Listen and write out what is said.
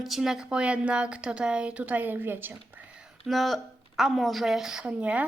Odcinek, bo jednak tutaj wiecie. No, a może jeszcze nie.